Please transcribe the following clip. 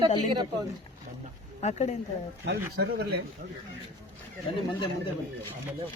ಆ ಕಡೆಯಿಂದ. ಬನ್ನಿ, ಮುಂದೆ ಮುಂದೆ ಬನ್ನಿ.